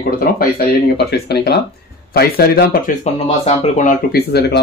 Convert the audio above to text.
கொடுத்துரும். 5 சாரியை நீங்கள் பர்ச்சேஸ் பண்ணிக்கலாம். 5 சாரி தான் பர்ச்சேஸ் பண்ணணுமா, சாம்பிளுக்கு 1 or 2 pieces எடுக்கலாம்.